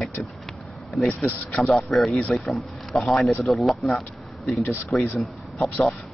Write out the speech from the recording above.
And this comes off very easily from behind. There's a little lock nut that you can just squeeze and pops off.